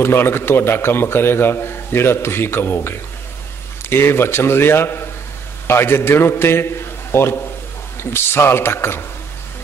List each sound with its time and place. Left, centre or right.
0.0 s a man's voice: left
3.9 s a man's voice: left